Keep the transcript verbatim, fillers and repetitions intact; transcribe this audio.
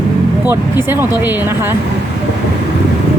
กด preset ของตัวเองนะคะ